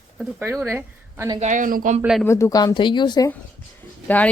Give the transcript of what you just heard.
બધું પડ્યું રહે. અને ગાયોનું કમ્પ્લેટ બધું કામ થઈ ગયું છે. ઢાળી.